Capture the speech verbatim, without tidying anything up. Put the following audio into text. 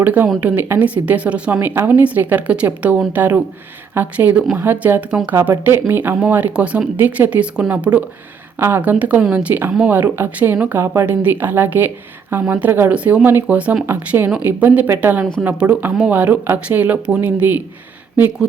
తోడుగా ఉంటుంది అని సిద్ధేశ్వర స్వామి అవని శ్రీకర్కు చెప్తూ ఉంటారు. అక్షయుడు మహర్జాతకం కాబట్టే మీ అమ్మవారి కోసం దీక్ష తీసుకున్నప్పుడు ఆ ఆగంతకుల నుంచి అమ్మవారు అక్షయను కాపాడింది. అలాగే ఆ మంత్రగాడు శివమణి కోసం అక్షయను ఇబ్బంది పెట్టాలనుకున్నప్పుడు అమ్మవారు అక్షయలో పూనింది. మీ.